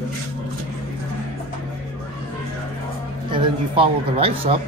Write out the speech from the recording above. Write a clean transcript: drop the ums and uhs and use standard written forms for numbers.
And then you follow the rice up.